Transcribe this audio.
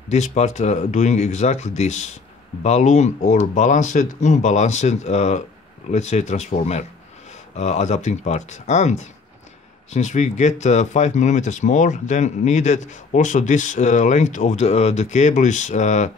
This part doing exactly this balloon or balanced, unbalanced, let's say transformer adapting part. And since we get 5 millimeters more than needed, also this length of the cable is